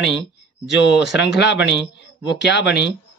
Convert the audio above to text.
जो श्रृंखला बनी वो क्या बनी?